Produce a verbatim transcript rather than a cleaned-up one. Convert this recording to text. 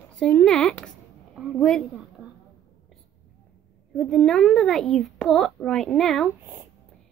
So next, with, with the number that you've got right now,